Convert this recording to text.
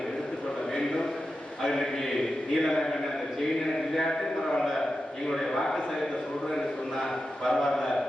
எடுத்துக்கொள்ள வேண்டும். அது இன்றைக்கு நீலமேகன் அந்த செயின் எனக்கு இல்லாட்டும் பரவாயில்ல, எங்களுடைய வாக்கு சதவீதத்தை சொல்றேன்னு சொன்னா பரவாயில்ல.